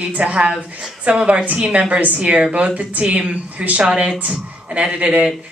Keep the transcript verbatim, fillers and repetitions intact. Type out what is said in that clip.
To have some of our team members here, both the team who shot it and edited it.